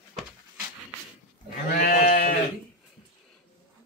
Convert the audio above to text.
Qo'lni qochib qilaylik.